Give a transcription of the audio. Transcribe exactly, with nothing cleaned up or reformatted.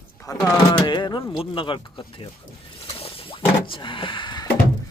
바다에는 못 나갈 것 같아요. 자.